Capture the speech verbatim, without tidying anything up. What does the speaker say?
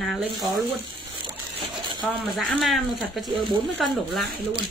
Hà Linh có luôn. Form mà dã man luôn thật các chị ơi, bốn mươi cân đổ lại luôn.